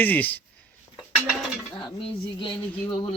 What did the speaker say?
দিয়েছিস? আমি জিজ্ঞাসা কি বলে।